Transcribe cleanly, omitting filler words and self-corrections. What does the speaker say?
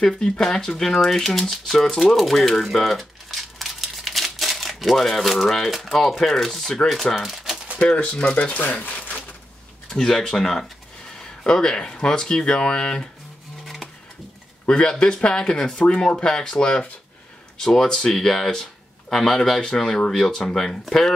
50 packs of Generations, so it's a little weird, but whatever, right? Oh, Paris, this is a great time. Paris is my best friend. He's actually not. Okay, let's keep going. We've got this pack and then 3 more packs left. So let's see, guys. I might have accidentally revealed something.